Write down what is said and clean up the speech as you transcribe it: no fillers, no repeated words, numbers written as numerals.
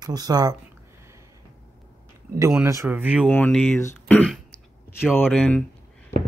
What's up? Doing this review on these Jordan.